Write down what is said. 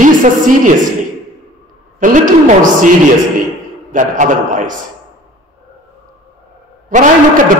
Jesus seriously, a little more seriously than otherwise. When I look at the